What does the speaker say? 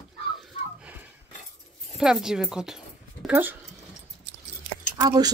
Prawdziwy kot. Pokaż. A, bo jeszcze